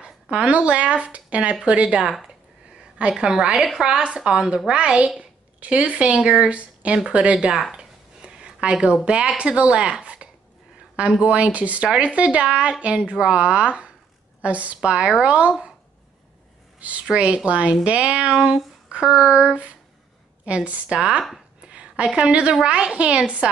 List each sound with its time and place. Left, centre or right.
0.0 s a woman's voice: right
6.5 s a woman's voice: right
7.7 s a sound: right
9.0 s a woman's voice: right
14.8 s a woman's voice: right
15.2 s a woman's voice: right
17.0 s a woman's voice: right
18.3 s a woman's voice: centre; by 20.8 s right
21.5 s a sound: right
22.3 s a woman's voice: right